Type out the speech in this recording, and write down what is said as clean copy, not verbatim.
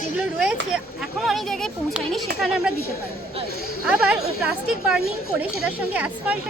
যেগুলো রয়েছে এখনও অনেক জায়গায় পৌঁছায়নি, সেখানে আমরা দিতে পারবো। আবার ওই প্লাস্টিক বার্নিং করে সেটার সঙ্গে অ্যাসফাল্ট।